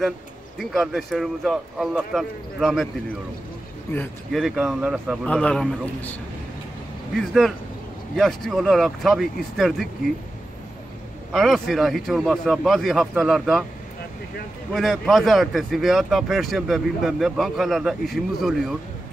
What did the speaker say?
Din kardeşlerimize Allah'tan rahmet diliyorum. Evet. Geri kalanlara sabırlar Allah rahmet diliyorum. eylesin. Bizler yaşlı olarak tabi isterdik ki ara sıra hiç olmazsa bazı haftalarda böyle pazartesi veya da perşembe bilmem ne bankalarda işimiz oluyor.